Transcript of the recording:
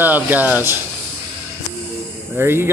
Job, guys. There you go.